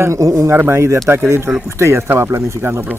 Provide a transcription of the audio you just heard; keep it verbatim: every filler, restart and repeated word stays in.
Un, un arma ahí de ataque dentro de lo que usted ya estaba planificando, profe.